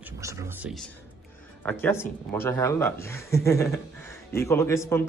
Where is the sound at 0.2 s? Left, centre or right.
Centre.